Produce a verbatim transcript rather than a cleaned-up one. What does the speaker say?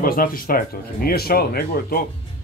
Znati šta je to. Znači, nije šal, nego je to.